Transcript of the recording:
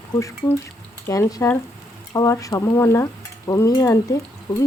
ফুসফুস ক্যান্সার হওয়ার সম্ভাবনা কমিয়ে আনতে খুবই।